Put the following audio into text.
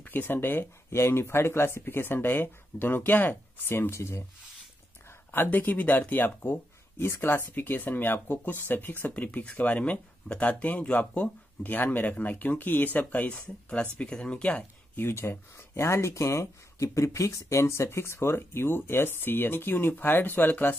Classification रहे या unified classification रहे, दोनों क्या है, सेम चीज है। अब देखिए विद्यार्थी, आपको इस क्लासिफिकेशन में आपको कुछ सफिक्स और प्रीफिक्स के बारे में बताते हैं जो आपको ध्यान में रखना है, क्योंकि ये सब का इस क्लासिफिकेशन में क्या है, यूज है। यहाँ लिखे हैं कि prefix and suffix for USCS, यानी कि यूनिफाइड सॉइल।